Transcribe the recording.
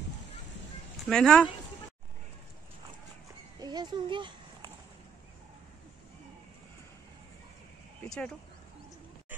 मैंने ये सुन गया। पीछे हटो।